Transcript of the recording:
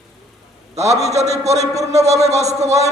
দাবি যদি পরিপূর্ণভাবে বাস্তবায়ন।